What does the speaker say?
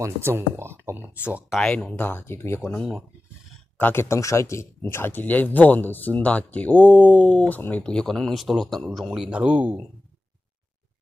Poj ntxoog uas los mus xuas qaib no ntag ces tus yawg Kos Neeb no kav kiag teeb saib ces ntshav ces liab vog ntawd xwb ntag ces ub, thaum no tus yawg Kos Neeb no tsis tau luag tawm zoo li ntag lauj.